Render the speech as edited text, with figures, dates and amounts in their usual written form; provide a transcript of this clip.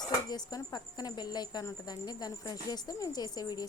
Subscribe చేసుకొని పక్కనే bell icon ఉంటుందండి, దాన్ని ప్రెస్ చేస్తే మేము చేసే వీడియోస్.